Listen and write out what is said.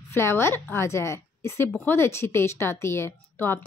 Flavour आ जाए। इससे बहुत अच्छी टेस्ट आती है। तो आप।